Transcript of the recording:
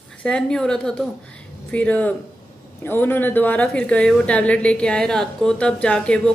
सहन नहीं हो रहा था। तो फिर उन्होंने दोबारा फिर गए, वो टैबलेट लेके आए रात को, तब जाके वो।